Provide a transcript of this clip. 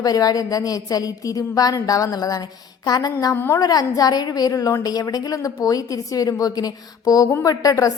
പരിപാടി എന്താണെന്ന് വെച്ചാൽ ഈ തിരുമ്പാനുണ്ടാവുക എന്നുള്ളതാണ്. കാരണം നമ്മളൊരു 5-6-7 പേരുള്ളതുകൊണ്ട് എവിടെയെങ്കിലും ഒന്ന് പോയി തിരിച്ചു വരുമ്പോക്കിന് പോകുമ്പോൾ ഇട്ട ഡ്രസ്സ്.